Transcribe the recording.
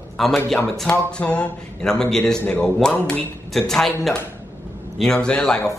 I'm gonna talk to him and I'm gonna get this nigga 1 week to tighten up. You know what I'm saying? Like a